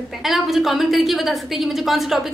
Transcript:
And आप मुझे comment करके बता सकते हैं कि मुझे कौन सा टॉपिक।